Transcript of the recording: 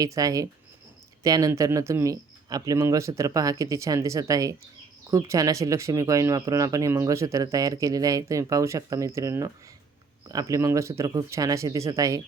आहे. त्यानंतरनं तुम्ही आपले मंगळसूत्र पहा किती छान दिसत आहे. खूप छान असे लक्ष्मी कॉईन वापरून आपण हे मंगळसूत्र तयार केलेले आहे. तुम्ही पाहू शकता मैत्रिणींनो, आपले मंगळसूत्र खूप छान असे दिसत आहे.